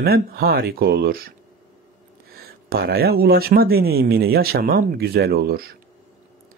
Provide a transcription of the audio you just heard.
Harika olur. Paraya ulaşma deneyimini yaşamam güzel olur.